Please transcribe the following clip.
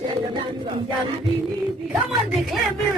Ìyanu. Come on, declare.